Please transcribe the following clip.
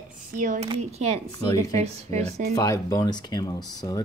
Sealed. You can't see the first person. Yeah, 5 bonus camos. So.